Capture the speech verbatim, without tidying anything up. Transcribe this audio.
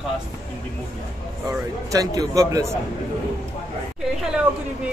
Cast in the movie. All right. Thank you. God bless. Okay, hello, good evening.